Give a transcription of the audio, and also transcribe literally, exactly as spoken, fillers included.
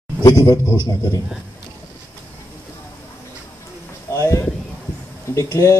विधिवत घोषणा करें। I declare.